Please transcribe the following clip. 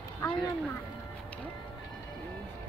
I am not.